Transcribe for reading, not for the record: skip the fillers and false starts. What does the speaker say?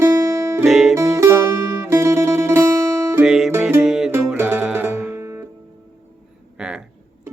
เรมีซอลมี เรมีเรโดลา